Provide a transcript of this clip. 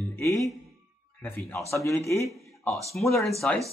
A، إحنا فين؟ Subunit A smaller in size.